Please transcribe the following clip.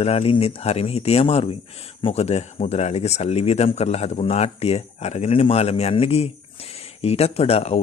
මුදලාලි ඉන්නෙත් හරිම හිතේ අමාරුවෙන්. මොකද මුදලාලිගේ සල්ලි වියදම් කරලා හදපු නාට්‍ය අරගෙනනේ මාලම යන්න ගියේ. ඊටත් වඩා.